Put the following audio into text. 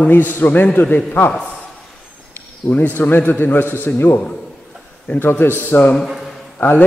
Un instrumento de paz, un instrumento de nuestro Señor. Entonces,